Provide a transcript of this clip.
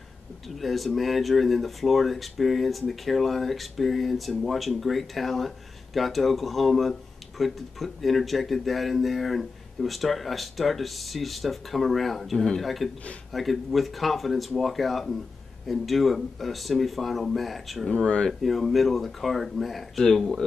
As a manager, and then the Florida experience and the Carolina experience and watching great talent. Got to Oklahoma, put interjected that in there, and it was start. I start to see stuff come around. You know, I could with confidence walk out and do a semifinal match or you know, middle of the card match.